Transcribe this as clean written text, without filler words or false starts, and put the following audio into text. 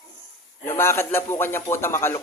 Lumakad la pu kanyan pota makaluk.